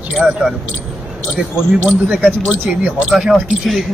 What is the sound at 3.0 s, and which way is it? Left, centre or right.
Speech, centre.